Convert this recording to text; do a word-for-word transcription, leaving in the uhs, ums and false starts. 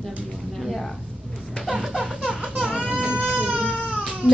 W on them. Yeah.